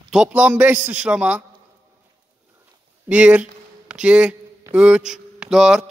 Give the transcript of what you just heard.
Toplam 5 sıçrama. 1, 2, 3, 4.